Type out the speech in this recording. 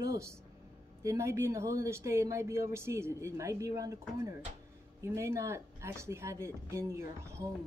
Close. It might be in a whole other state. It might be overseas. It might be around the corner. You may not actually have it in your home.